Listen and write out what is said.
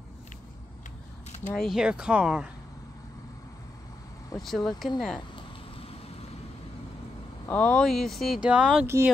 Now you hear a car. What you looking at? Oh, you see doggy.